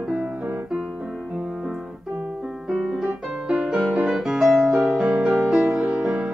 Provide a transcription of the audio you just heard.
(no speech)